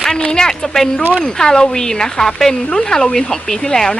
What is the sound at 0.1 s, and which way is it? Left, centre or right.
Speech, centre.